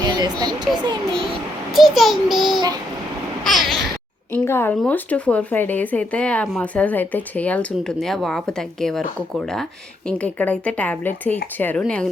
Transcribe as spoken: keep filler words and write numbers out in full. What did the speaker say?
చేస్తాను, చూసేయండి. ఇంకా almost four five days అయితే ఆ మసాజ్ అయితే చేయాల్సి ఉంటుంది, ఆ వాపు తగ్గే వరకు కూడా. ఇంకా ఇక్కడైతే ట్యాబ్లెట్సే ఇచ్చారు. నేను.